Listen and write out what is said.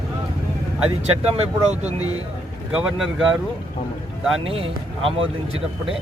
అది చట్టం ఎప్పుడు అవుతుంది? గవర్నర్ గారు దాన్ని ఆమోదించినప్పుడే.